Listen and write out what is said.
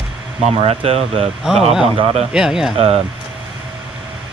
Marmorato, the oblongata. Yeah, yeah.